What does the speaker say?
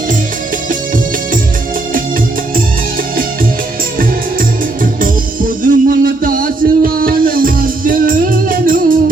పుదుముల దాసువాడు వర్ధిల్లును.